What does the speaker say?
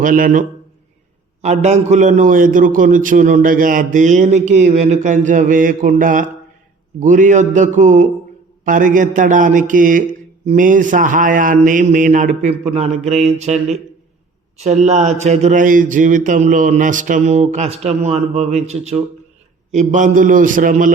ఊహలను, అడ్డంకులను ఎదుర్కొనుచునుండగా దేనికి వెనుకంజ వేయకుండా గురి యొద్దకు పరిగెత్తడానికి మీ సహాయాన్ని, మీ నడిపింపును అనుగ్రహించండి. చెల్ల చెదురై జీవితంలో నష్టము, కష్టము అనుభవించుచు ఇబ్బందులు, శ్రమలు.